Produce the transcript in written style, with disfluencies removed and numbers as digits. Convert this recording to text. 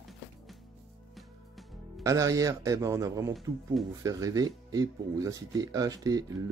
À l'arrière, eh ben, on a vraiment tout pour vous faire rêver et pour vous inciter à acheter